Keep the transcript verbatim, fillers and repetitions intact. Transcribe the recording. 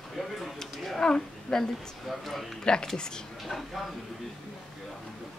Ja, väldigt praktisk.